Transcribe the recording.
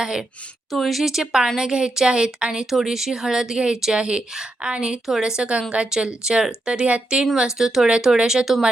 आहे. तुळशीचे पानं घ्यायचे आहेत आणि थोडीशी हळद घ्यायची आहे आणि थोडंसं गंगाजल. तर ह्या तीन वस्तू थोड्या थोड्याशा तुम्हाला.